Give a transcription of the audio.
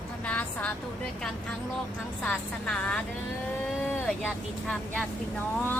ทนาสาธุด้วยกันทั้งโลกทั้งศาสนาเด้อญาติธรรมญาติพี่น้อ